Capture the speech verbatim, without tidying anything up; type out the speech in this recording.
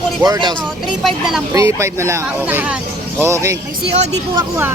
Po rito, four thousand. pero three five na lang po. three five na lang. Okay. Paunahan. Okay. May C O D po ako ha.